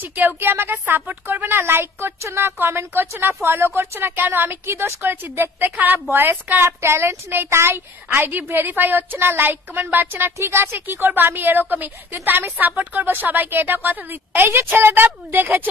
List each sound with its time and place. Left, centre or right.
0.0 s a woman's voice: right
10.3 s a woman's voice: right